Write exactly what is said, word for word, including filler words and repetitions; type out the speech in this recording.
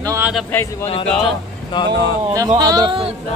No other place you want to go? No, no. No other place.